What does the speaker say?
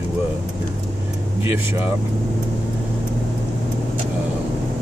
Their gift shop.